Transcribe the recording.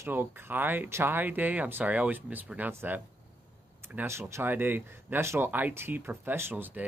Chai Day. I'm sorry, I always mispronounce that. National Chai Day, National IT Professionals Day.